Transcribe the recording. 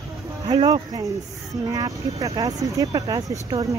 Hello friends, मैं आपकी प्रकाश Vijay Prakash store में।